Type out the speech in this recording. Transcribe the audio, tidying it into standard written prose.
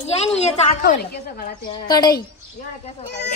यांनी हे दाखवलं कढई.